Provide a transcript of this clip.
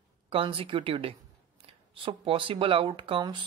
consecutive day. So possible outcomes.